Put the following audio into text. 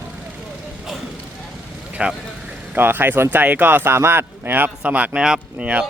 ครับ ก็ใครสนใจก็สามารถนะครับสมัครนะครับนี่ครับ